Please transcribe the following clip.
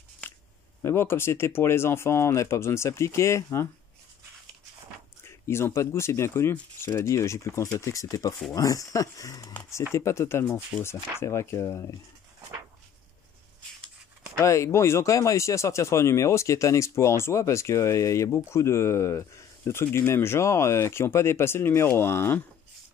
Mais bon, comme c'était pour les enfants, on n'avait pas besoin de s'appliquer, hein. Ils ont pas de goût, c'est bien connu. Cela dit, j'ai pu constater que c'était pas faux. Hein. C'était pas totalement faux, ça. C'est vrai que... Ouais, bon, ils ont quand même réussi à sortir 3 numéros, ce qui est un exploit en soi, parce qu'il y a beaucoup de trucs du même genre qui n'ont pas dépassé le numéro 1. Hein.